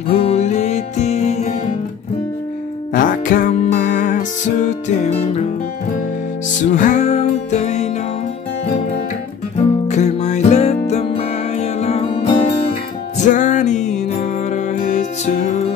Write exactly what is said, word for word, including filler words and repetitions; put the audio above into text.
भुलिदिए आँखामा आँसु तिम्रो सुहाउँदैन, खै मैले त माया लाउन जानिन रहेछु।